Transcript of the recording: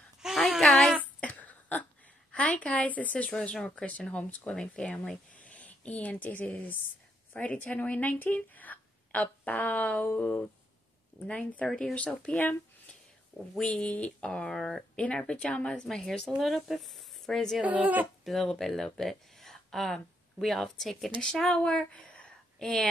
Hi guys. Hi guys, this is Rosemary Christian Homeschooling Family, and it is Friday, January 19th, about 9:30 or so p.m. We are in our pajamas. My hair's a little bit frizzy, a little bit. We all have taken a shower, and